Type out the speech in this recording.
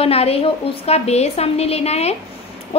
बना रहे हो उसका बेस हमने लेना है।